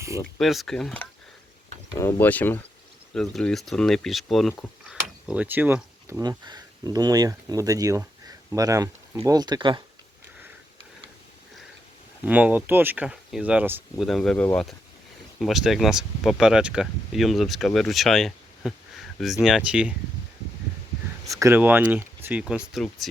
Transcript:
Запирскуємо. О, бачимо, вже з другої сторони під шпонку полетіло, тому, думаю, буде діло. Беремо болтика, молоточка і зараз будемо вибивати. Бачите, як нас поперечка юмзовська виручає в знятті, скриванні цієї конструкції.